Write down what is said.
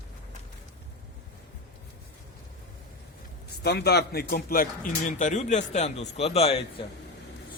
Стандартний комплект інвентарю для стенду складається.